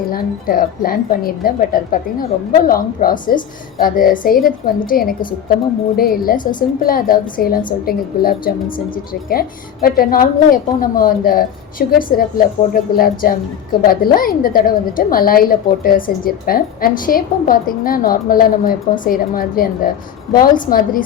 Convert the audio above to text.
செய்யலான்ட்டு plan பண்ணியிருந்தேன். But அது பார்த்திங்கன்னா ரொம்ப லாங் ப்ராசஸ். அது செய்கிறதுக்கு வந்துட்டு எனக்கு சுத்தமாக மூடே இல்லை. ஸோ சிம்பிளாக ஏதாவது செய்யலாம்னு சொல்லிட்டு இங்கே குலாப் ஜாமுன் செஞ்சிட்ருக்கேன். பட் நார்மலாக எப்போ நம்ம அந்த சுகர் சிரப்பில் போடுற குலாப் ஜாமுக்கு பதிலாக இந்த தடவை வந்துட்டு மலாயில் போட்டு செஞ்சுருப்பேன். அண்ட் ஷேப்பும் பார்த்திங்கன்னா நார்மலாக நம்ம எப்போ செய்கிற மாதிரி அந்த பால்ஸ் மாதிரி.